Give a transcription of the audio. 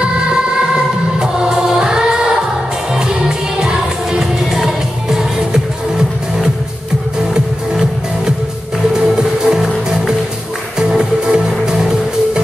Тільки разом ми до літа.